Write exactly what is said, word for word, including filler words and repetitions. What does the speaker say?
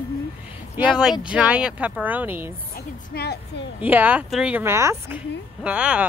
Mm-hmm. You have like giant pepperonis. I can smell it too. Yeah, through your mask? Mm-hmm. Wow.